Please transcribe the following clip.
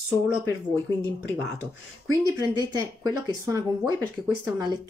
Solo per voi, quindi in privato. Quindi prendete quello che suona con voi, perché questa è una lettura.